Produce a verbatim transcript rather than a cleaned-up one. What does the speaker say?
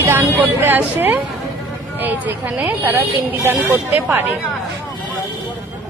দান করতে আসে, এই যেখানে তারা পিন্ডি দান করতে পারে।